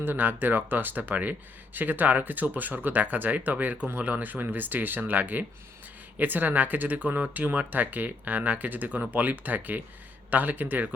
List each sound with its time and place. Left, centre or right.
0.0 s speech: right